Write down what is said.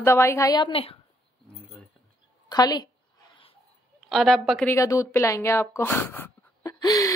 दवाई खाई आपने? खा ली? और अब बकरी का दूध पिलाएंगे आपको।